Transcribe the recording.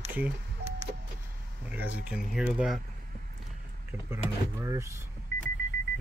Key. You guys, you can hear that. You can put on reverse.